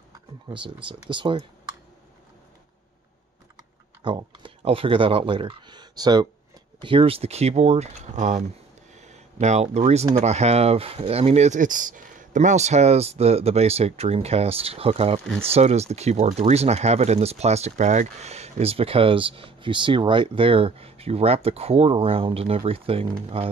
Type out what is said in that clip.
What is it? Is it this way? Oh, I'll figure that out later. So here's the keyboard. Now, the reason that I have, I mean, it's the mouse has the basic Dreamcast hookup, and so does the keyboard. The reason I have it in this plastic bag is because if you see right there, if you wrap the cord around and everything,